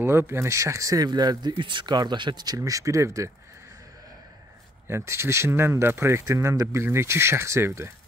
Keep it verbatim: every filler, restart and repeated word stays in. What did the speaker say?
Yəni şəxsi evlərdir, üç qardaşa tikilmiş bir evdir. Yəni tikilişindən də, proyektindən də bilinir ki, şəxsi evdir.